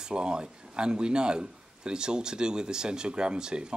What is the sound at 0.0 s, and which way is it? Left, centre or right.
A man's voice, centre.